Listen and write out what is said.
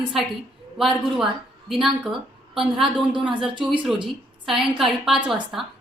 साठी वार गुरुवार, दिनांक 15/2/2024 रोजी सायंकाळी 5 वाजता.